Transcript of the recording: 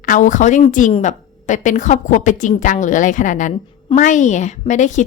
เอาเขาจริง ๆ แบบไปเป็นครอบครัวไปจริงจังหรืออะไรขนาดนั้น ไม่ไงไม่ได้คิด